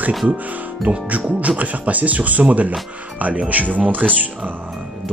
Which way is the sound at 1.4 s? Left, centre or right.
Right.